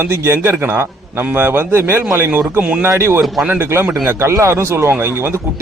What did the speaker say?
வந்து இங்க எங்க இருக்குன்னா நம்ம வந்து மேல்மலையனூருக்கு முன்னாடி ஒரு 12 கிலோமீட்டருங்க, கல்லாறுன்னு சொல்லுவாங்க. இங்க வந்து குட்டி